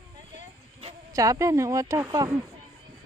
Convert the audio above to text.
Chả biết nữa qua trâu con.